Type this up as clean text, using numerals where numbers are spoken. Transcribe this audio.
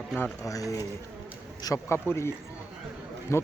আপনার সব কাপড়ই।